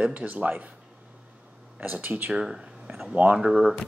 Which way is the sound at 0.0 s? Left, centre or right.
Right.